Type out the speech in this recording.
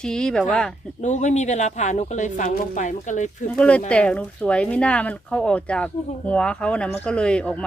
ชี้แบบว่า หนูไม่มีเวลาผ่าหนูก็เลยฝังลงไปมันก็เลยผึ มันก็เลยแตกหนูสวยไม่น่ามันเข้าออกจากหัวเขานะมันก็เลยออกมา